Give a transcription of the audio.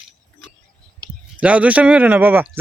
যাও, দুষ্টামি করো না বাবা।